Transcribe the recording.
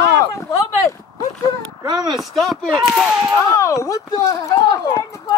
A woman. What the? Grandma, stop it! Stop. Oh, what the hell?